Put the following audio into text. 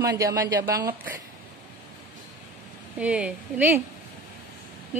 Manja-manja banget. Ini.